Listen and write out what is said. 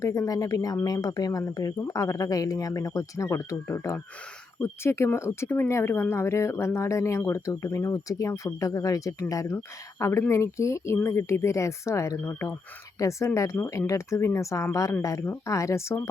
അപ്പോഴേക്കും തന്നെ പിന്നെ അമ്മയും പപ്പയും വന്നപ്പോഴേക്കും അവരുടെ കയ്യിൽ ഞാൻ പിന്നെ കൊച്ചിനെ കൊടുത്തു വിട്ടു കേട്ടോ. ഉച്ചയ്ക്ക് മുന്നേ അവർ വന്നു. അവർ വന്നാട് തന്നെ ഞാൻ കൊടുത്തു വിട്ടു. പിന്നെ ഉച്ചയ്ക്ക് ഞാൻ ഫുഡൊക്കെ കഴിച്ചിട്ടുണ്ടായിരുന്നു. അവിടുന്ന് എനിക്ക് ഇന്ന് കിട്ടിയത് രസമായിരുന്നു കേട്ടോ. രസം ഉണ്ടായിരുന്നു. എന്റെ അടുത്ത് പിന്നെ സാമ്പാറുണ്ടായിരുന്നു. ആ രസവും.